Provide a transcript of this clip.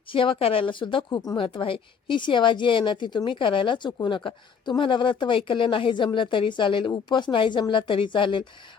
सेवा करायला सुद्धा खूप महत्त्व आहे. ही सेवा जी आहे ना ती तुम्ही करायला चुकू नका. तुम्हाला व्रत वैकल्य नाही जमलं तरी चालेल, उपवास नाही जमला तरी चालेल.